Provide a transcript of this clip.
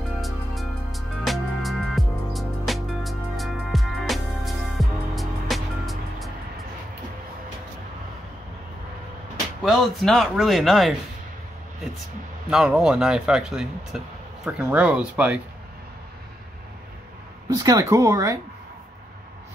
Well, it's not really a knife. It's not at all a knife, actually. It's a freaking railroad spike. This is kind of cool, right?